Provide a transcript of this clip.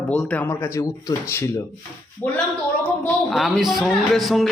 বলতে আমার কাছে উত্তর ছিল। বললাম তো ওরকম বউ আমি সঙ্গে সঙ্গে।